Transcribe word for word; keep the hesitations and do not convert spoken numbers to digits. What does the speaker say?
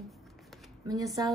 Menyesal.